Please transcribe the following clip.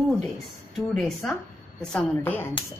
2 days. 2 days தான் இந்த சம்முனுடைய answer.